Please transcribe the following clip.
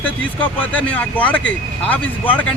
తీసుకోకపోతే మేము ఆ గోడకి, ఆఫీస్ గోడకి.